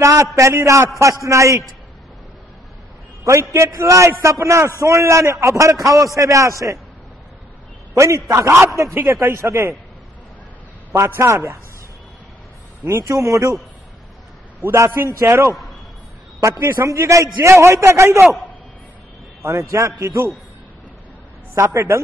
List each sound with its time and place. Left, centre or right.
0.4 s a man's voice: right
3.3 s a man's voice: right
7.9 s a man's voice: right
10.9 s a man's voice: right
12.8 s a man's voice: right
14.6 s a man's voice: right
19.4 s a man's voice: right
21.5 s a man's voice: right